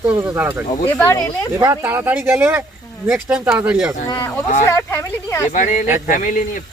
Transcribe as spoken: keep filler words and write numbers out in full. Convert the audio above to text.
হবে তো তাড়াতাড়ি। অবশ্যই। এবার এলে এবার তাড়াতাড়ি গেলে নেক্সট টাইম তাড়াতাড়ি আসবে। হ্যাঁ, অবশ্যই, আর ফ্যামিলি নিয়ে আসবেন। এবারে এলে ফ্যামিলি নিয়ে।